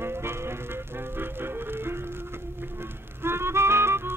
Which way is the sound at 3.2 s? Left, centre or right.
Right.